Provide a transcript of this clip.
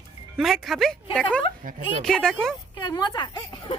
মেহেক খাবে? দেখো, খেয়ে দেখো। মজা।